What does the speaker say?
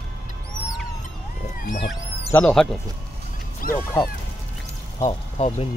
चलो हटो तुम, लो खाओ, खाओ, खाओ।